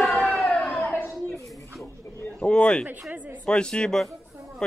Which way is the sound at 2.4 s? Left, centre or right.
Centre.